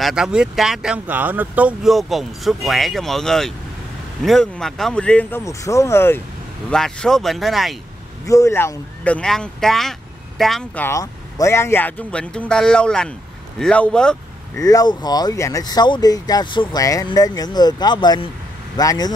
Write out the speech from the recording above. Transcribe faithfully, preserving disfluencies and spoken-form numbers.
Là ta biết cá trám cỏ nó tốt vô cùng sức khỏe cho mọi người. Nhưng mà có một riêng có một số người và số bệnh thế này, vui lòng đừng ăn cá trám cỏ, bởi ăn vào chúng bệnh chúng ta lâu lành, lâu bớt, lâu khỏi và nó xấu đi cho sức khỏe. Nên những người có bệnh và những